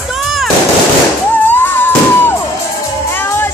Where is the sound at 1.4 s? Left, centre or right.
Left.